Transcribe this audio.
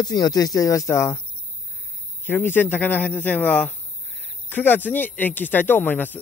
月に予定していました広見線高菜花線は9月に延期したいと思います。